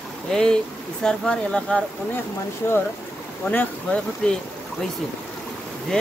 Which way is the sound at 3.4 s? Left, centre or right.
Centre.